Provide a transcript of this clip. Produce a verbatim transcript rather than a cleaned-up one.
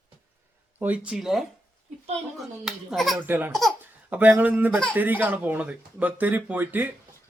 ഒഴിച്ചില്ലേ? നല്ല കുട്ടികളാണ്. അപ്പൊ ഞങ്ങൾ ഇന്ന് ബത്തേരിക്കാണ് പോണത്. ബത്തേരി പോയിട്ട്.